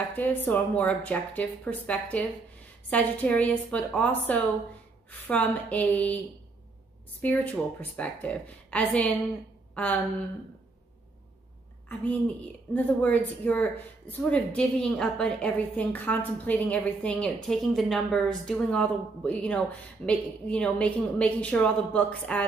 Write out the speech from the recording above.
So a more objective perspective, Sagittarius, but also from a spiritual perspective, as in, I mean, in other words, you're sort of divvying up on everything, contemplating everything, taking the numbers, doing all the, you know, making sure all the books add